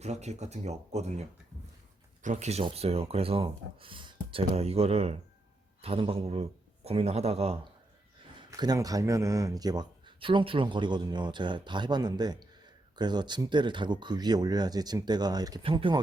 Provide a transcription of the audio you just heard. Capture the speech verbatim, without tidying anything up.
브라켓 같은 게 없거든요. 브라켓이 없어요. 그래서 제가 이거를 다른 방법을 고민을 하다가 그냥 달면은 이게 막 출렁출렁 거리거든요. 제가 다 해봤는데, 그래서 짐대를 달고 그 위에 올려야지 짐대가 이렇게 평평하게.